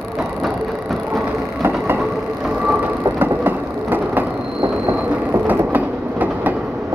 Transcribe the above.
(no speech)